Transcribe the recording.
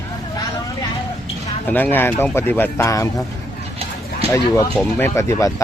พนักงานต้องปฏิบัติตามครับ ถ้าอยู่กับผมไม่ปฏิบัติ